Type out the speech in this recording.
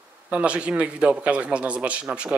Na naszych innych wideopokazach można zobaczyć np.